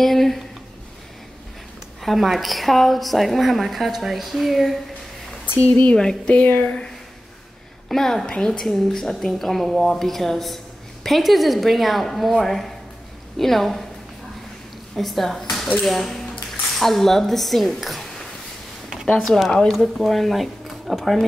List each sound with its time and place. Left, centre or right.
0.0 s a woman's voice: centre
2.1 s a woman's voice: centre
6.2 s speech: left
7.9 s a woman's voice: centre
15.0 s a woman's voice: centre
19.2 s a woman's voice: centre